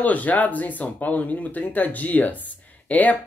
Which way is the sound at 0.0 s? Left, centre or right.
Left.